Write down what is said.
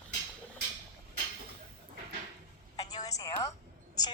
안녕하세요.